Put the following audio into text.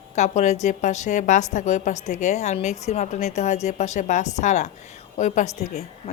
কাপড়ের যে পাশে বাঁশ থাকে ওই পাশ থেকে, আর মেক্সির মাপটা নিতে হয় যে পাশে বাঁশ ছাড়া ওই পাশ থেকে।